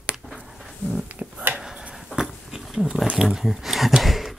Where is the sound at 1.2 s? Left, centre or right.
Right.